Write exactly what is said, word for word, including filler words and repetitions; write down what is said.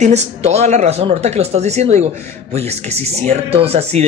Tienes toda la razón. Ahorita que lo estás diciendo, digo, güey, es que sí es cierto. O sea, si